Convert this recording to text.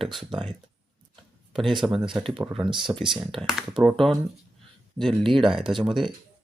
ड्रगसुद्धा आहेत, पण हे समजण्यासाठी प्रोटॉन सफिशियंट आहे. तर प्रोटॉन जे लीड आहे त्याच्यामध्ये.